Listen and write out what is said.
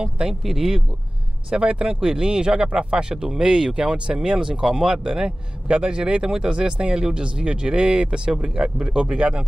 Tem perigo. Você vai tranquilinho, joga para a faixa do meio, que é onde você menos incomoda, né? Porque a da direita muitas vezes tem ali o desvio à direita, você é obrigado a entrar.